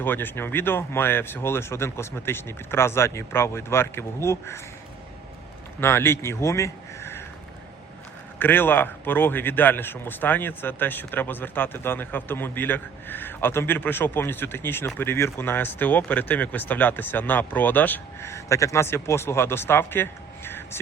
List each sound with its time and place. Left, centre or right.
0.0 s a man's voice: centre
5.8 s speech: centre
8.4 s a man's voice: centre